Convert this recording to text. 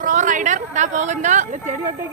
Pro rider ദാ പോകുന്നു.